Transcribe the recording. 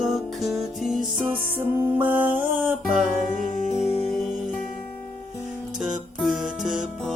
ก็คือที่สุดเสมอไป เธอเพื่อเธอพอ